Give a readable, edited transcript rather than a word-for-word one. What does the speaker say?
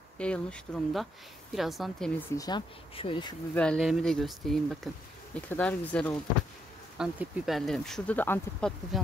Yayılmış durumda. Birazdan temizleyeceğim. Şöyle şu biberlerimi de göstereyim bakın. Ne kadar güzel oldu. Antep biberlerim. Şurada da Antep patlıcan.